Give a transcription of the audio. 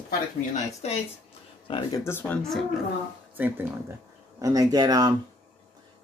Product from the United States. So I had to get this one, same thing like that. And I get.